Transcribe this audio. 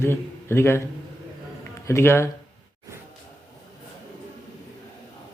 এদিকে আয়, এদিকে আয়।